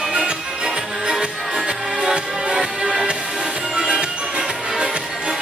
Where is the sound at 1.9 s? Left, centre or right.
Centre.